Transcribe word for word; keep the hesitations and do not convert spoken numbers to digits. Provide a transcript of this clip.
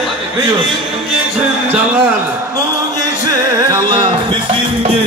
Benim gecem Canlar. Bu gece Canlar. Bizim gece.